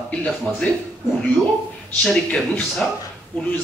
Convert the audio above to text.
الا في مازيل. واليوم الشركة بنفسها.